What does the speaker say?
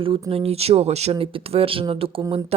Нічого, що не підтверджено документально.